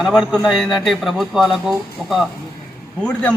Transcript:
కనబడుతున్న ఏంటంటే ప్రభుత్వాలకు ఒక బూడిద.